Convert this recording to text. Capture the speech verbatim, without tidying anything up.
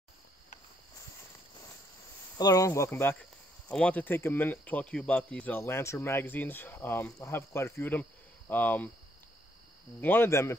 Hello everyone, welcome back. I want to take a minute to talk to you about these uh, Lancer magazines. Um, I have quite a few of them. Um, one of them in